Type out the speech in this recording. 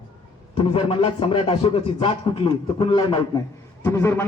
तुम्ही जर म्हणलात सम्राट अशोकाची जात कुठली, तर कुणालाही माहित नाही. तुम्ही जर म्हणलात.